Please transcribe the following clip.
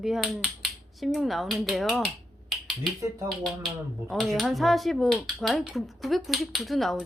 한 16 나오는데요. 리셋하고 하면은 뭐 예, 한 45, 아니 999도 나오죠.